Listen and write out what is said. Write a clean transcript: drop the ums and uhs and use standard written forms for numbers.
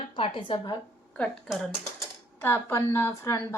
पाठीचा भाग कट करून. तर आपण फ्रंट.